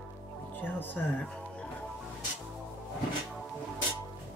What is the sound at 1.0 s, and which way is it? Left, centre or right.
Speech, centre.